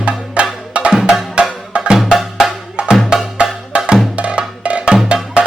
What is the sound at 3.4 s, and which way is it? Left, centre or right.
Wood block, right.